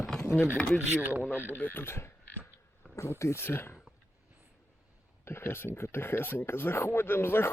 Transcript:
Не буде діла, вона буде тут крутитися. Тихесенько, тихесенько. Заходимо, заходимо.